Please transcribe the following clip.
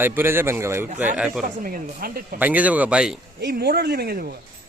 ভাই, পুরে যাবেন গা ভাই, উঠে আয় পড়েন। ভেঙে যাবো, 100। ভাঙ্গে যাবো গা ভাই। এই মোটর দিয়ে ভেঙে যাবো।